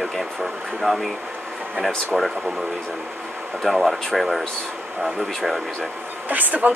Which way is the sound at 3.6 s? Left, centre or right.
Centre.